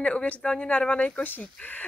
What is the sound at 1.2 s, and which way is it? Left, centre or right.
Speech, left.